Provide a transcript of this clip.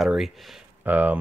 Battery.